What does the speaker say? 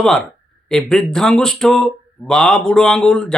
আবার এই বৃদ্ধাঙ্গুষ্ঠ বা বুড়ো আঙুল।